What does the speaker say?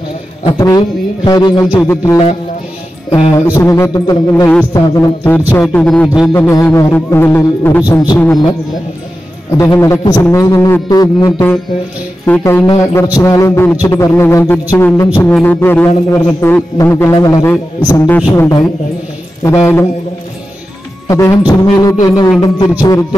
അത്രയും കാര്യങ്ങൾ ചെയ്തിട്ടുള്ള സുനിലേട്ടൻ തുടങ്ങുന്ന ഈ സ്ഥാപനം തീർച്ചയായിട്ടും ഇതൊരു വിജയം തന്നെയായി മാറും എന്നുള്ളതിൽ ഒരു സംശയമില്ല. അദ്ദേഹം ഇടയ്ക്ക് സിനിമയിൽ നിന്ന് വിട്ടു നിന്നിട്ട് ഈ കഴിഞ്ഞ കുറച്ചു നാൾ മുമ്പ് വിളിച്ചിട്ട് പറഞ്ഞു, ഞാൻ തിരിച്ചു വീണ്ടും സിനിമയിലോട്ട് വരികയാണെന്ന് പറഞ്ഞപ്പോൾ നമുക്കെല്ലാം വളരെ സന്തോഷമുണ്ടായി. ഏതായാലും അദ്ദേഹം സിനിമയിലോട്ട് തന്നെ വീണ്ടും തിരിച്ചു വരട്ടെ.